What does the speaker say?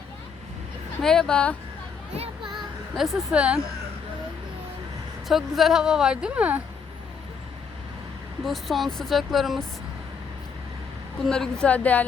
Merhaba. Merhaba. Nasılsın? Çok güzel hava var, değil mi? Bu son sıcaklarımız. Bunları güzel değerlendirelim.